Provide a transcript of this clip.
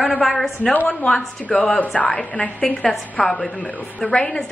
Coronavirus, no one wants to go outside, and I think that's probably the move. The rain is